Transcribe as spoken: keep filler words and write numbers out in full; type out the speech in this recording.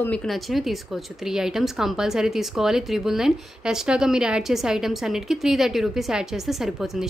మీకు నచ్చినవి తీసుకోవచ్చు. Three items compulsory తీసుకోవాలి, త్రిబుల్ నైన్. ఎక్స్ట్రాగా మీరు యాడ్ చేసే ఐటమ్స్ అన్నిటికీ three thirty rupees add చేస్తే సరిపోతుంది.